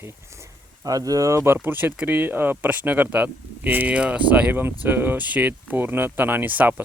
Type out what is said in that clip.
आज भरपूर शेतकरी प्रश्न करतात की साहेब, आमचं शेत पूर्ण तणाने साफ.